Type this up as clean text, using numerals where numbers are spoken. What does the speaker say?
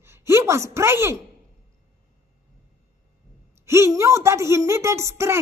He was praying. He knew that he needed strength.